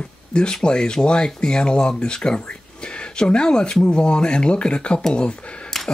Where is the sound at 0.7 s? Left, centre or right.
Left.